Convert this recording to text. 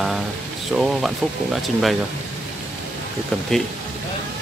Chỗ Vạn Phúc cũng đã trình bày rồi. Cái Cẩm Thị.